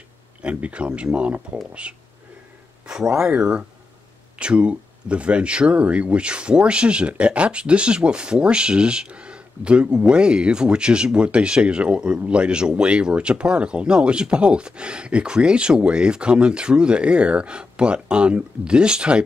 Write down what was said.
and becomes monopoles. Prior to the Venturi, which forces it. This is what forces the wave, which is what they say is light is a wave or it's a particle. No, it's both. It creates a wave coming through the air, but on this type